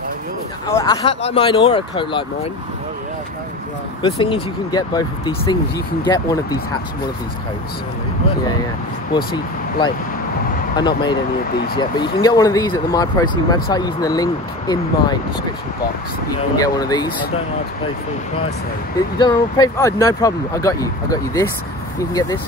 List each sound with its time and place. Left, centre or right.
0.7 s speech: centre
1.0 s speech: left
4.0 s speech: centre
9.1 s speech: centre
16.5 s speech: centre
19.1 s speech: centre